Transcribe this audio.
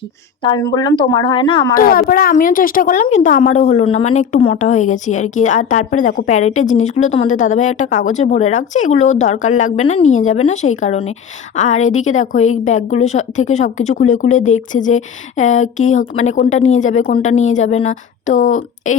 কি। তো আমি বললাম তোমার হয় না, আমার। তো তারপরে আমিও চেষ্টা করলাম, কিন্তু আমারও হলো না, মানে একটু মোটা হয়ে গেছি আর কি। আর তারপরে দেখো প্যারেটের জিনিসগুলো তোমাদের দাদাভাই একটা কাগজে ভরে রাখছে, এগুলো দরকার লাগবে না, নিয়ে যাবে না সেই কারণে। আর এদিকে দেখো এই ব্যাগগুলো থেকে সব কিছু খুলে খুলে দেখছে যে কি মানে কোনটা নিয়ে যাবে কোনটা নিয়ে যাবে না। তো এই।